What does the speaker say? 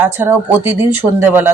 তাছাড়াও প্রতিদিন সন্ধেবেলা।